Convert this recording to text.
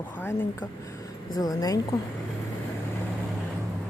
Охайненько, зелененько.